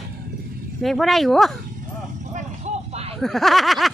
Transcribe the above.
เบรกบ่ได้อยู่